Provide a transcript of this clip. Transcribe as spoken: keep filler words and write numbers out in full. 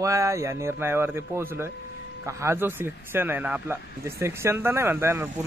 या निर्णयावरती पोहोचलोय का हा जो सेक्शन आहे ना आपला, म्हणजे सेक्शन तर नाही म्हणता येणार. पूर्ण.